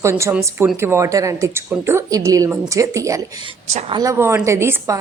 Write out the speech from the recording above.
కొంచెం స్పూన్కి వాటర్ అంటించుకుంటూ ఇడ్లీలు మంచిగా తీయాలి. చాలా బాగుంటుంది.